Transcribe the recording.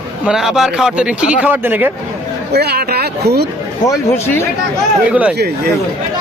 মানে আবার খাবার তৈরি, কি কি খাবার দেন একে? ওই আটা, খুদ, খোল, ভুসি। এগুলাই? এই।